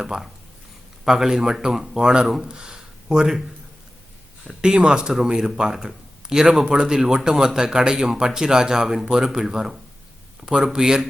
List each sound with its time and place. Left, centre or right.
0.0 s speech: centre
2.5 s a sound: centre
4.4 s speech: centre